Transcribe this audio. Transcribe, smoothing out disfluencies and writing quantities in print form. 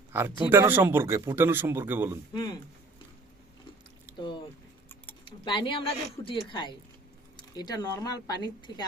আর ফুটানো সম্পর্কে বলুন। তো পানি আমরা যে ফুটিয়ে খাই, এটা নর্মাল পানির থেকে।